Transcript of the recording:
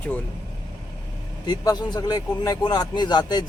चोल. तिथपासून सगळे कोण नाही कोण आतमध्ये जाते.